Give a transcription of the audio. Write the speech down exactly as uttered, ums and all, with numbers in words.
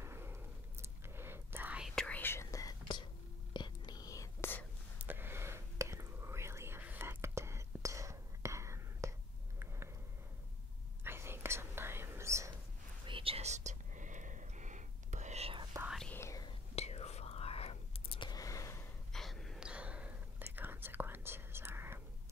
The hydration that it needs can really affect it, and I think sometimes we just push our body too far, and the consequences are.